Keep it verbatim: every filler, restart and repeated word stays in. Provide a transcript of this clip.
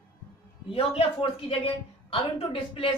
ये हो गया फोर्स की जगह। अब इनटू डिस्प्लेस।